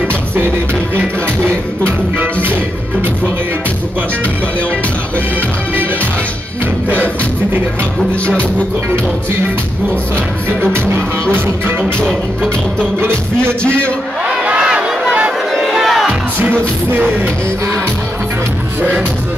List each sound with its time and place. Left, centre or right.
1.4 s music: right
14.2 s crowd: right
15.7 s music: centre
16.3 s music: right